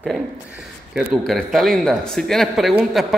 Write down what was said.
¿Ok? ¿Qué tú crees? Está linda. Si tienes preguntas para